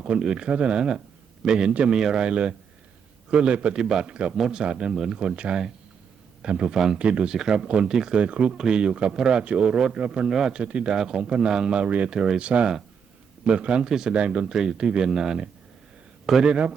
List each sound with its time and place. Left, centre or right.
0.0 s speech: centre
0.8 s a man's voice: centre
8.2 s speech: right
10.2 s speech: centre
10.6 s speech: right
12.1 s speech: centre
12.4 s speech: right
14.1 s a man's voice: right
16.5 s speech: right